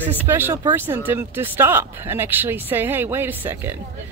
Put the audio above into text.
It's a special person to stop and actually say, hey, wait a second.